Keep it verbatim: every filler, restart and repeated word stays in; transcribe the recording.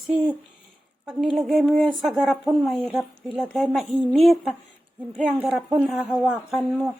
Kasi pag nilagay mo yan sa garapon, mahirap ilagay, mainit. Siyempre, ang garapon, hahawakan mo.